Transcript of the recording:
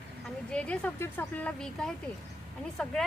आणि जे जे सब्जेक्ट्स आपल्याला वीक आहे ते आणि सगळ्यात.